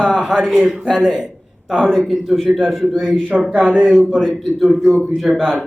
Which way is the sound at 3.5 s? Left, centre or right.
Right.